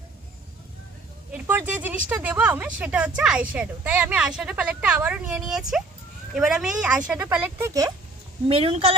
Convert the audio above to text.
এরপর যে জিনিসটা দেবো আমি সেটা হচ্ছে আইশ্যাডো। তাই আমি আইশ্যাডো প্যালেটটা আবারও নিয়ে নিয়েছি। এবার আমি এই আইশ্যাডো প্যালেট থেকে মেরুন কালার।